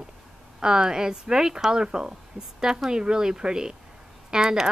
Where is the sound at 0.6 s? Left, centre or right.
Centre.